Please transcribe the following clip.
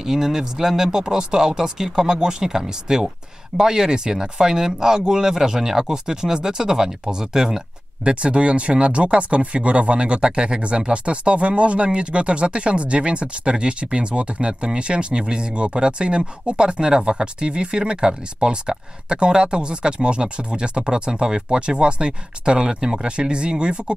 Inny względem po prostu auta z kilkoma głośnikami z tyłu. Bajer jest jednak fajny, a ogólne wrażenie akustyczne zdecydowanie pozytywne. Decydując się na Juke'a skonfigurowanego tak jak egzemplarz testowy, można mieć go też za 1945 zł netto miesięcznie w leasingu operacyjnym u partnera Wahacz TV firmy Carlisle Polska. Taką ratę uzyskać można przy 20% wpłacie własnej, czteroletnim okresie leasingu i